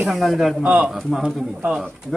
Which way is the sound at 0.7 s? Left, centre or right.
Right.